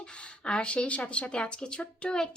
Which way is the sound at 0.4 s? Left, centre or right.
Left.